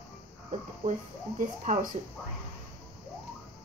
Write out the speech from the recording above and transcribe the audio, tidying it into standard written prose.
With this power suit.